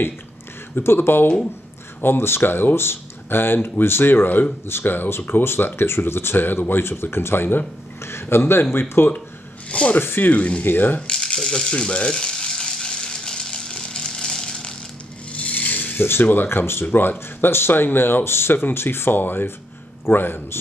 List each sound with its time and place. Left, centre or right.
0.8 s speech: left
8.0 s speech: left
9.7 s speech: left
9.9 s speech: left
10.3 s speech: left
10.6 s speech: left
11.0 s rattle: centre
11.7 s frying: left
15.3 s rub: left
16.9 s speech: left